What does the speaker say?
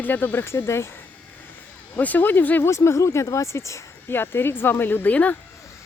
Для добрих людей. Бо сьогодні вже й 8 грудня, 25 рік, з вами людина.